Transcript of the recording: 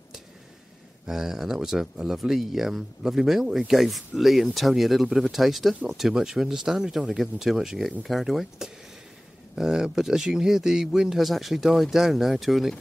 And that was a lovely, lovely meal. It gave Lee and Tony a little bit of a taster. Not too much, we understand. We don't want to give them too much and get them carried away. But as you can hear, the wind has actually died down now to an